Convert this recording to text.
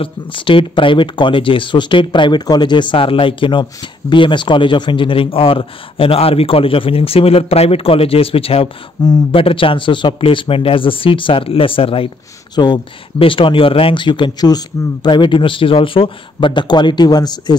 State private colleges. So state private colleges are like, BMS College of Engineering or RV College of Engineering, similar private colleges which have better chances of placement as the seats are lesser, right? So based on your ranks, you can choose private universities also, but the quality ones is